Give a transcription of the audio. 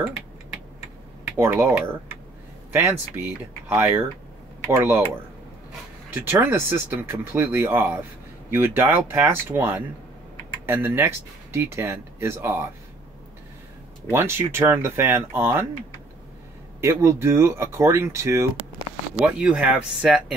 Or lower, fan speed higher or lower. To turn the system completely off, you would dial past 1 and the next detent is off. Once you turn the fan on, it will do according to what you have set.